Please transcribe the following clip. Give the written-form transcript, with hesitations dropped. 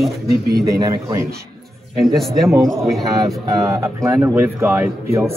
dB dynamic range. In this demo, we have a planar waveguide PLC.